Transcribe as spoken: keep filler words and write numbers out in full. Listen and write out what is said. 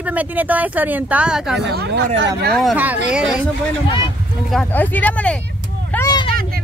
Me tiene toda desorientada, cabrón. El amor, el amor. A ver. Eso es bueno, mamá. Ay, sí, démosle.